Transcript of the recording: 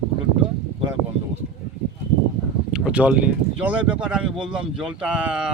রোডটা করার বন্দোবস্ত। জল নিয়ে? জলের ব্যাপারে আমি বললাম, জলটা।